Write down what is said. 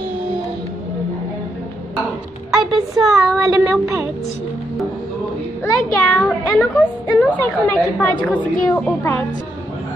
Oi, pessoal, olha meu pet. Legal, eu não sei como é que pode conseguir o pet.